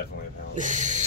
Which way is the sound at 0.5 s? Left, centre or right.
Right.